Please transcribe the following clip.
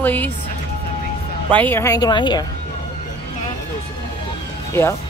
Please. Right here, hanging right here. Yeah.